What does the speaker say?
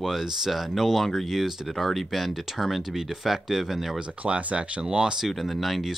Was no longer used. It had already been determined to be defective, and there was a class action lawsuit in the 90s.